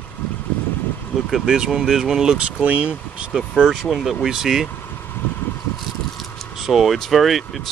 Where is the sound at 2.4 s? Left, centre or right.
Right.